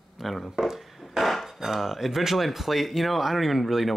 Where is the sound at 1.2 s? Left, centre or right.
Centre.